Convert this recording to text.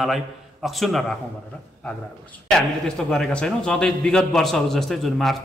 अक्षुण्ण राखौँ भनेर आग्रह गर्छु। हामीले त्यस्तो गरेका छैनौँ। सधैँ विगत वर्षहरू जस्तै जुन मार्च।